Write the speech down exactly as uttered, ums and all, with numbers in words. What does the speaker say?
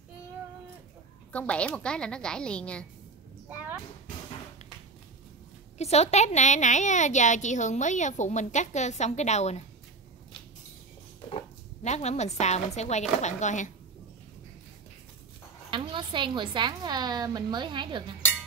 Con bẻ một cái là nó gãy liền à. Cái số tép này nãy giờ chị Hường mới phụ mình cắt xong cái đầu rồi nè. Lát nữa mình xào mình sẽ quay cho các bạn coi ha. Nắm ngó sen hồi sáng mình mới hái được nè.